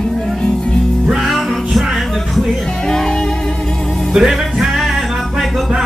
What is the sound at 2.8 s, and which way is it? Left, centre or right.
Music, centre.